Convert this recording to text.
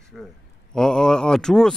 Sve. A čuo